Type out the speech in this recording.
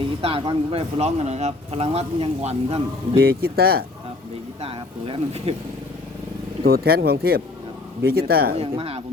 กีตาร์ก่อนก็ไม่ได้ร้องกันหน่อยครับ พลังวัดมันยังอ่อนท่าน เบกีตาร์ ครับเบกีตาร์ครับตัวแรกมันเก็บ ตัวแทนของเทพ ครับ เบกีตาร์ ยังมาหาผม